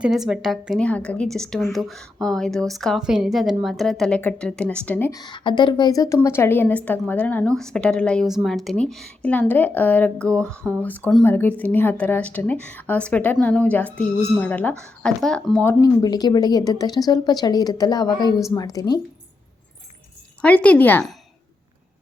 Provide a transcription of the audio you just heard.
Sweat ಆಗ್ತೀನಿ. ಹಾಗಾಗಿ just ಒಂದು ಇದು ಸ್ಕಾರ್ಫ್ ಏನಿದೆ ಅದನ್ನು ಮಾತ್ರ ತಲೆ ಕಟ್ಟಿರ್ತೀನಿ ಅಷ್ಟೇ. ಅದರ್ವೈಸು ತುಂಬ ಚಳಿ ಅನ್ನಿಸ್ದಾಗ ಮಾತ್ರ ನಾನು ಸ್ವೆಟರೆಲ್ಲ ಯೂಸ್ ಮಾಡ್ತೀನಿ. ಇಲ್ಲಾಂದರೆ ರಗ್ಗು ಹೊಸ್ಕೊಂಡು ಮಲಗಿರ್ತೀನಿ, ಆ ಥರ ಅಷ್ಟೇ. ಸ್ವೆಟರ್ ನಾನು ಜಾಸ್ತಿ ಯೂಸ್ ಮಾಡಲ್ಲ. ಅಥವಾ ಮಾರ್ನಿಂಗ್ ಬೆಳಿಗ್ಗೆ ಬೆಳಗ್ಗೆ ಎದ್ದ ತಕ್ಷಣ ಸ್ವಲ್ಪ ಚಳಿ ಇರುತ್ತಲ್ಲ, ಆವಾಗ ಯೂಸ್ ಮಾಡ್ತೀನಿ. ಅಳ್ತಿದ್ಯಾ?